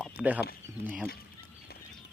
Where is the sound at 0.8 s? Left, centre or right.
Centre.